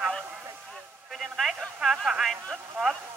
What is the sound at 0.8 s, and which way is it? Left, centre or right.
Speech, centre.